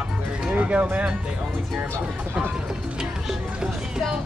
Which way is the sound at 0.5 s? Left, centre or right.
Right.